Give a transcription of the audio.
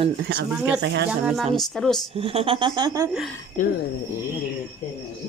Semangat, jangan nangis terus. Tuh, iya.